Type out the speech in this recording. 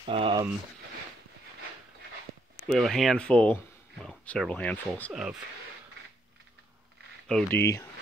We have a handful, well, several handfuls of OD.